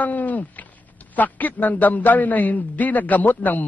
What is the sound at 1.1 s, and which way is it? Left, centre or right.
A man's voice, left.